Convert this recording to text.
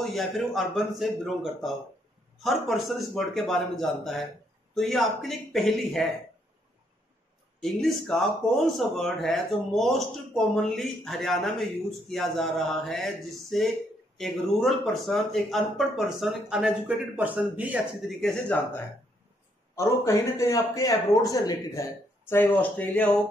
या फिर वो अर्बन से बिलोंग करता हो, हर पर्सन इस वर्ड के बारे में जानता है। तो ये आपके लिए एक पहेली है। इंग्लिश का कौन सा वर्ड है जो मोस्ट कॉमनली हरियाणा में यूज किया जा रहा है, जिससे एक रूरल पर्सन, एक अनपढ़ पर्सन, एक अनएजुकेटेड पर्सन भी अच्छी तरीके से जानता है, और वो कहीं ना कहीं आपके अब्रोड से रिलेटेड है, चाहे वो ऑस्ट्रेलिया हो,